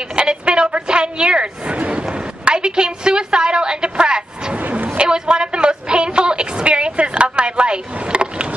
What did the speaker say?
And it's been over 10 years. I became suicidal and depressed. It was one of the most painful experiences of my life.